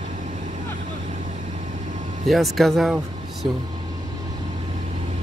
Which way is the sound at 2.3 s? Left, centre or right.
Centre.